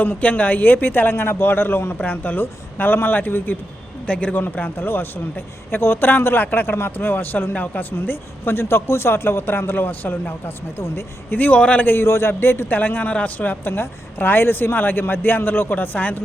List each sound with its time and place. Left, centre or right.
0.0 s speech: left
2.0 s speech: left
4.0 s speech: left
7.5 s speech: left
7.8 s speech: left
11.5 s speech: left
11.9 s a man's voice: left
12.7 s speech: left